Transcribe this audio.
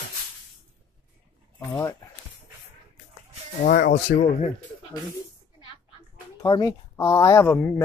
All right. All right, I'll see what we can. Pardon me? I have a